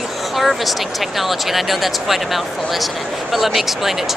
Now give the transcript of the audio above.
Harvesting technology, and I know that's quite a mouthful, isn't it? But let me explain it to